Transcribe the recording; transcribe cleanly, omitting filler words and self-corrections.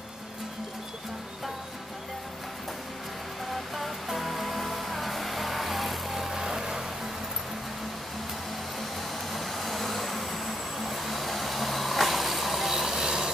(no speech)